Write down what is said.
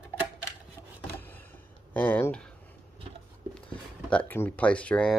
And that can be placed around.